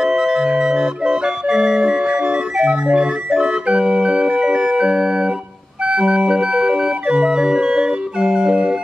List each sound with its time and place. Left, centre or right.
0.0 s organ: centre